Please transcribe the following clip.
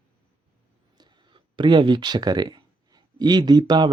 ಪ್ರಿಯ ವೀಕ್ಷಕರೇ, ಈ ದೀಪಾವಳಿ.